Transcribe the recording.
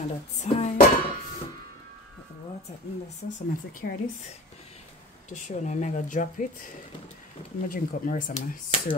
Another time. Put the water in there, so I'm going to carry this to show now I'm going to drop it. I'm going to drink up my rest of my syrup.